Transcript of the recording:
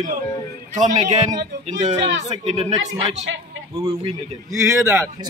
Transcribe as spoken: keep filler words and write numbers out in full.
Come again in the sec- in the next match, we will win again. You hear that?